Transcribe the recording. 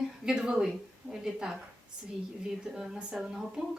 Відвели літак свій від населеного пункту.